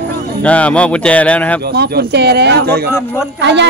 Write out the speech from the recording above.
มอบกุญแจแล้วนะครับ มอบกุญแจแล้ว อายา